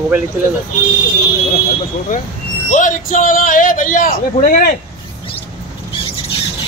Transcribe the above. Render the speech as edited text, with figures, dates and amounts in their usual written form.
Mobile इथे ना. ओ रिक्षा वाला, ए भैया. पुढे गेले.